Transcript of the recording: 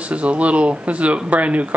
This is a brand new car.